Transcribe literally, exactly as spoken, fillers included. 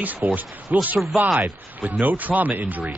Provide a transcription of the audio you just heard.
Force will survive with no trauma injuries.